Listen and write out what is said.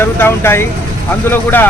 జరుగుతూ ఉంటాయి. అందులో కూడా.